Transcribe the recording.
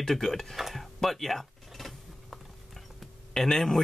To good. But yeah. And then we